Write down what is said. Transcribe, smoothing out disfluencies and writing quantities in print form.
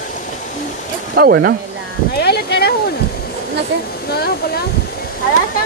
Está buena. Ahí le quieres una. No sé. No dejo por lado.